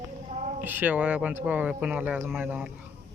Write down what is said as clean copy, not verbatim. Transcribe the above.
शेवाळ्यापांचा बावळ्या पण आलाय आज मैदानाला.